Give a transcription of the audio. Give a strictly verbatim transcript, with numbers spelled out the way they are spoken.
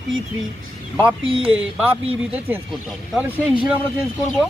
P three বা P A বা P বিতে চেঞ্জ করতে হবে। তাহলে সেই হিসেবে আমরা চেঞ্জ করব।